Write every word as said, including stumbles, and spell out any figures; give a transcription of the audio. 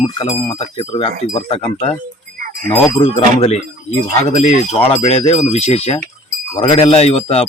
ಕಲಂ ಮತಕ್ಷೇತ್ರ ವ್ಯಾಪ್ತಿಗೆ ಬರ್ತಕ್ಕಂಥ ನವಾಪುರ ಗ್ರಾಮದಲ್ಲಿ ಈ ಭಾಗದಲ್ಲಿ ಜೋಳ ಬೆಳೆಯೋದೇ ಒಂದು ವಿಶೇಷ. ಹೊರಗಡೆ ಎಲ್ಲ ಇವತ್ತು.